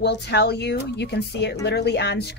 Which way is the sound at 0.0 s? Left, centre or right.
Left.